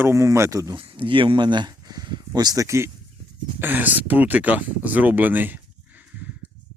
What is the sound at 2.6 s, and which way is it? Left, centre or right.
Speech, right.